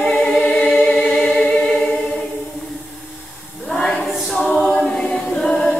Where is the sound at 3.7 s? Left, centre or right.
Centre.